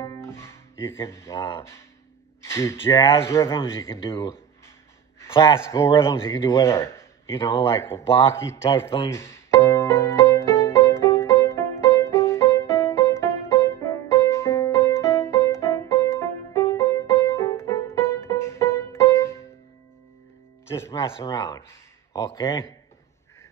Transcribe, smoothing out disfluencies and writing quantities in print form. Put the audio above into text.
You can do jazz rhythms, you can do classical rhythms, you can do whatever. You know, like Wabaki type thing. Just mess around, okay?